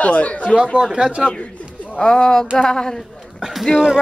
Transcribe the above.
Do you want more ketchup? Oh, God. Do it.